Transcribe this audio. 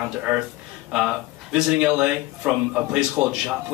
To earth. Visiting LA from a place called Joplin.